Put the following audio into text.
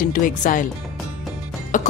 Into exile.